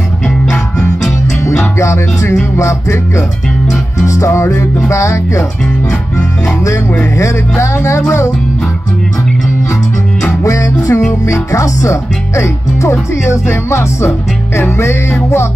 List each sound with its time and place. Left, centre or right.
1.8 s music: left
4.0 s music: left
6.1 s music: left
7.2 s music: left
10.4 s music: left
13.2 s music: left